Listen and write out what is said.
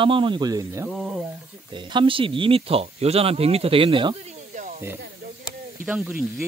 4만원이 걸려있네요. 네. 32m, 여자는 한 100m 되겠네요. 네. 2단 그린 위에.